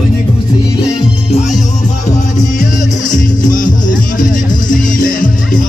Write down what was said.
ᱠᱩᱥᱤ ᱞᱮᱱ, ᱟᱭᱳ ᱵᱟᱵᱟ ᱡᱤᱭᱟᱹ ᱠᱩᱥᱤ, ᱵᱟᱹᱦᱩ ᱜᱤᱫᱽᱨᱟᱹ ᱠᱩᱥᱤ ᱞᱮᱱ᱾